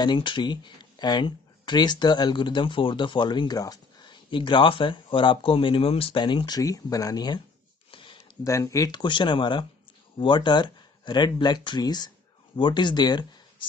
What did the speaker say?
Spanning tree and trace the algorithm for the following graph. ये graph है और आपको minimum spanning tree बनानी है। Then eighth question है हमारा, what are red black trees, what is their